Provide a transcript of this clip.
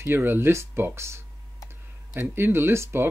Here a list box, and in the list box.